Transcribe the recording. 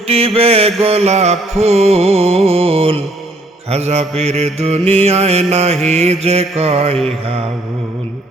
ফুটিবে গোলাপ ফুল, খাজা পীর দুনিয়ায় নাহি যে কয় হাউল।